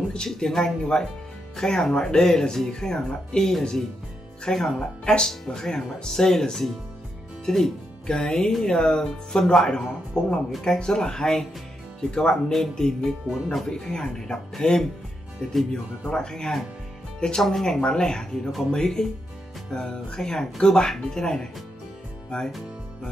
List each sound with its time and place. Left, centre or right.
0.1 s speech: centre
5.0 s speech: centre
16.0 s speech: centre